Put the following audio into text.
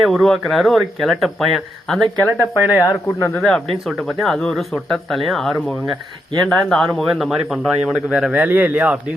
உருவாக்குறாரு ஒரு கிழட்ட பையன். அந்த கிழட்ட பையனை யார் கூட்டின்னு வந்தது அப்படின்னு சொல்லிட்டு பார்த்தீங்கன்னா அது ஒரு சொட்ட தலையன் ஆறுமுகங்க. ஏன்டா இந்த ஆறுமுகம் இந்த மாதிரி பண்றான், இவனுக்கு வேற வேலையே இல்லையா அப்படின்னு.